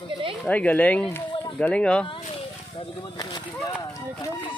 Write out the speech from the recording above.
Ay, galing. Galing oh.